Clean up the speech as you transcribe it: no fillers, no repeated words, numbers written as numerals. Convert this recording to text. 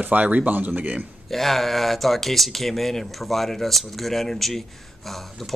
5 rebounds in the game. Yeah, I thought Casey came in and provided us with good energy. The